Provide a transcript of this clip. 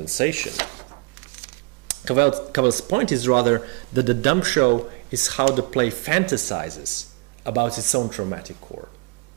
Cavell's point is rather that the dumb show is how the play fantasizes about its own traumatic core.